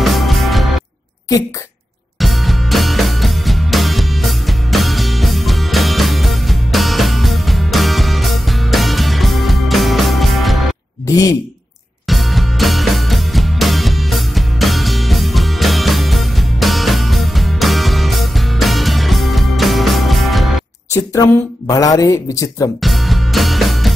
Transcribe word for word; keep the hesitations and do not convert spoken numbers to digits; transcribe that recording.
Kick. ఢీ. చిత్రం భళారే విచిత్రం.